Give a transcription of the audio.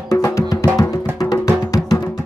(no speech)